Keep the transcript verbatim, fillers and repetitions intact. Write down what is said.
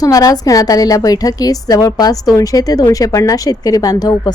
सुमारास घेण्यात आलेल्या बैठकीस जवळपास दोनशे ते दोनशे पन्नास शेतकरी बांधव उपस्थित.